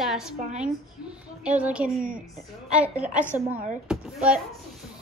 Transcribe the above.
Satisfying. It was like an SMR, but.